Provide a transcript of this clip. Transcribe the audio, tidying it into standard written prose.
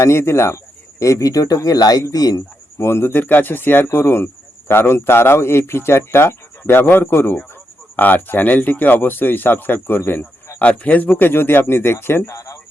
জানিয়ে দিলাম, এই ভিডিওটাকে লাইক দিন, বন্ধুদের কাছে শেয়ার করুন, কারণ তারাও এই ফিচারটা ব্যবহার করুক। আর চ্যানেলটিকে অবশ্যই সাবস্ক্রাইব করবেন। আর ফেসবুকে যদি আপনি দেখছেন,